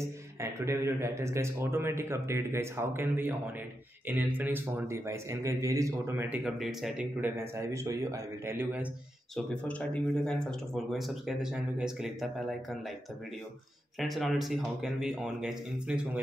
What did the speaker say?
And today video that is guys automatic update guys, how can we on it in Infinix phone device, and guys where is automatic update setting today friends, I will show you, I will tell you guys. So before starting video friends, first of all go and subscribe the channel guys, click the bell icon, like the video friends. Now let's see how can we on guys Infinix phone.